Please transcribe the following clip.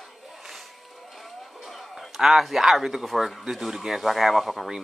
Honestly, I really looking for this dude again so I can have my fucking rematch.